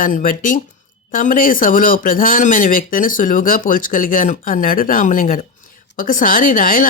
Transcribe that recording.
బట్టి తమరే సభలో ప్రధానమైన వ్యక్తిని సులువుగా పోల్చగలిగాను అన్నాడు రామలింగడు. ఒకసారి రాయల.